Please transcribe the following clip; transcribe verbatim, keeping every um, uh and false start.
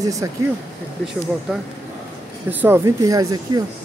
Esse aqui, ó. Deixa eu voltar. Pessoal, vinte reais aqui, ó.